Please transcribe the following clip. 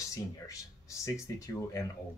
Seniors, 62 and older.